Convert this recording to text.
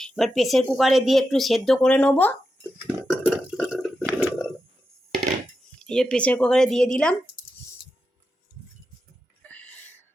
এবার প্রেসার কুকারে দিয়ে একটু সেদ্ধ করে নেবো। এই যে প্রেসার কুকারে দিয়ে দিলাম।